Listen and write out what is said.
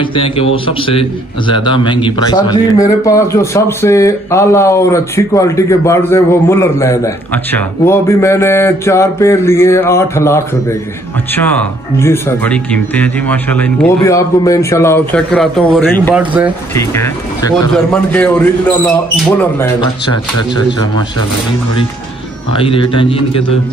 समझते हैं कि वो सबसे ज्यादा महंगी प्राइस सर जी, मेरे पास जो सबसे आला और अच्छी क्वालिटी के बर्ड्स हैं वो मुलर लैन है। अच्छा। वो अभी मैंने 4 पेड़ लिए 8 लाख रुपए के। अच्छा जी सर, बड़ी कीमतें हैं जी माशाल्लाह इनकी। वो भी आपको मैं इंशाल्लाह चेक कराता हूँ। वो रिंग बर्ड्स हैं। ठीक है, वो जर्मन के original Muller लैन। अच्छा अच्छा अच्छा अच्छा, माशाल्लाह जी, बड़ी हाई रेट है जी इनके तो।